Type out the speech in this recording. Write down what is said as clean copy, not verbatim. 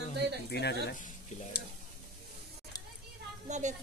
बिनाजुलाई।